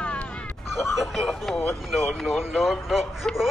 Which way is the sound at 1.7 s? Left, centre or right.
Centre.